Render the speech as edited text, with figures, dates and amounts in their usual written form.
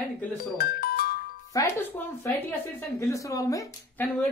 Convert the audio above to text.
And glycerol. Fats को हम fatty acids and glycerol में कन्वर्ट।